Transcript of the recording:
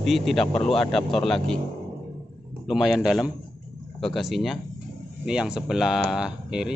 Jadi tidak perlu adaptor lagi. Lumayan dalam bagasinya. Ini yang sebelah kiri,